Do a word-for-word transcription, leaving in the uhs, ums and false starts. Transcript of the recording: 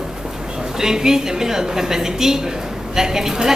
To increase the mineral capacity that can be collected.